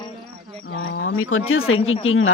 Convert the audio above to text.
อ๋อ มีคนชื่อสิงห์จริงๆเหรอ